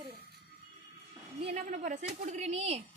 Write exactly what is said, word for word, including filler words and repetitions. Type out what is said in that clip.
நீ என்ன பண்ண போற? செருப்பு கொடுக்குறியா நீ?